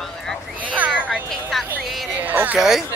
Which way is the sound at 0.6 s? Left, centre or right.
Centre.